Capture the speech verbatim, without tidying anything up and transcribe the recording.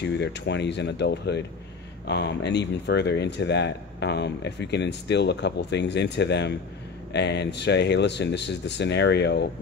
their twenties and adulthood, um, and even further into that, um, if you can instill a couple things into them and say, hey, listen, this is the scenario.